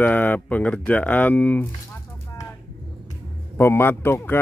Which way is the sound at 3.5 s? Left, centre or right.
Left.